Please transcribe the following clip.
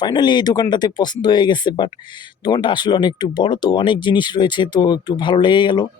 Finally এই দোকানটাতে পছন্দ হয়ে গেছে, বাট দোকানটা আসলে অনেক একটু বড়, তো অনেক জিনিস রয়েছে, তো একটু ভালো লেগে গেল।